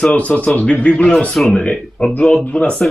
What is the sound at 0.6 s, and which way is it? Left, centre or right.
A man's voice, left.